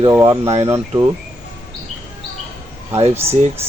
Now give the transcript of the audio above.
0191256।